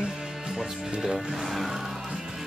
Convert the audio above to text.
What's Peter?